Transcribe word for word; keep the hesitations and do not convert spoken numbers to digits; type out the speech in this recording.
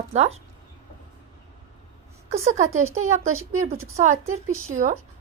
Kısık ateşte yaklaşık bir buçuk saattir pişiyor.